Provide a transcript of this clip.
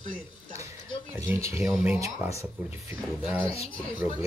A gente realmente passa por dificuldades, por problemas.